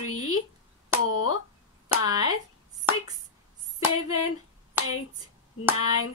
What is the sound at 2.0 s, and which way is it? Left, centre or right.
Speech, centre.